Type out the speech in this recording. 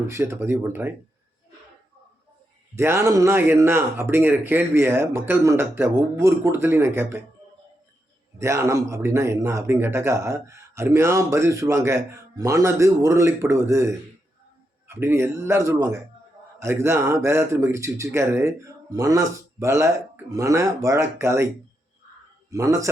விஷயத்தை பதிவு பண்ணுறேன். தியானம்னா என்ன அப்படிங்கிற கேள்வியை மக்கள் மன்றத்தை ஒவ்வொரு கூட்டத்துலையும் நான் கேட்பேன். தியானம் அப்படின்னா என்ன அப்படின்னு கேட்டாக்கா அருமையாக பதில் சொல்லுவாங்க. மனது ஒருநிலைப்படுவது அப்படின்னு எல்லாரும் சொல்லுவாங்க. அதுக்கு தான் வேதாத்திரி மகிழ்ச்சி வச்சுருக்காரு, மன வழக்கதை. மனசை.